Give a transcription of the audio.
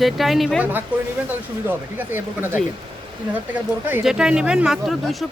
যেটাই নেবেন ভাগ করে নেবেন, তাহলে সুবিধা হবে, ঠিক আছে? এই বোরকাটা দেখেন, 3000 টাকার বোরকা, যেটাই নেবেন মাত্র 200।